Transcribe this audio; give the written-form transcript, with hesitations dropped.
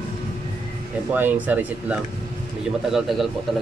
Yan po ay sa reset lang. Medyo matagal-tagal po talaga.